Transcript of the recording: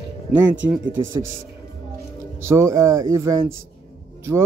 1986. So event 12.